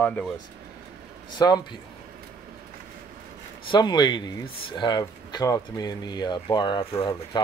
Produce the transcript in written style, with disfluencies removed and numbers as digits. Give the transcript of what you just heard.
Honda was. Some ladies have come up to me in the bar after having a